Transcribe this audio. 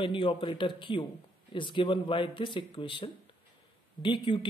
Any operator Q is given by this equation, dQT